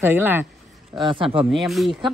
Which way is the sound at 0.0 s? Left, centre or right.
Centre.